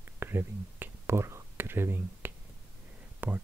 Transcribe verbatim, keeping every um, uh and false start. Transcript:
Borchgrevink, Borchgrevink.